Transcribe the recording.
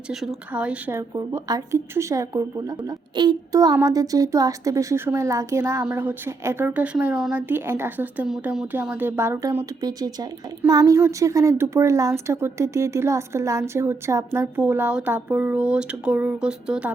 শুধু খাওয়াই শেয়ার করব, আর কিচ্ছু শেয়ার করব না। এই তো আমাদের যেহেতু আসতে বেশি সময় লাগে না, আমরা হচ্ছে 11টার সময় রওনা দিই অ্যান্ড আস্তে আস্তে মোটামুটি আমাদের 12টার মতো পেঁচে যায়। মামি হচ্ছে এখানে দুপুরে লাঞ্চটা করতে দিয়ে দিল। আজকে লাঞ্চে হচ্ছে আপনার পোলাও, তারপর রোস্ট, গরুর গোস্ত,